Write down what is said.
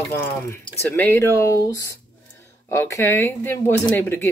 Tomatoes. Okay, then wasn't able to get